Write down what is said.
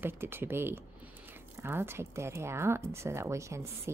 Expect it to be. I'll take that out so that we can see.